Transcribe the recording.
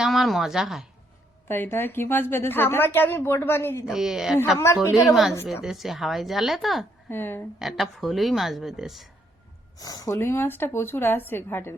আমার মজা হয়। তাই না? কি মাছ বেঁধেছে এটা? ঠাম্মাকে আমি বোট বানিয়ে দিতাম। এই একটা ফলুই ঠাম্মার পিঠের উপর মাছ বেঁধেছে হাওয়াই জালে তো। হ্যাঁ, একটা ফলুই মাছ বেঁধেছে। ফলুই মাছটা প্রচুর আসছে ঘাটের।